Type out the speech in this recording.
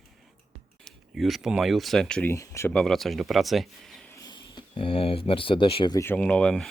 Już po majówce, czyli trzeba wracać do pracy. W Mercedesie wyciągnąłem.